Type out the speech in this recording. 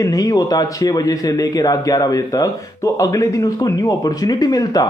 नहीं होता 6 बजे से लेकर रात 11 बजे तक, तो अगले दिन उसको न्यू अपॉर्चुनिटी मिलता।